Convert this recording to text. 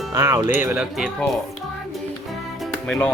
อ้าวเละไปแล้วเคสพ่อ ไม่รอด